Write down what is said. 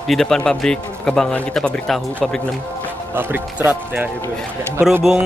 Di depan pabrik kebanggaan kita, pabrik tahu, pabrik 6, pabrik serat ya itu ya. Berhubung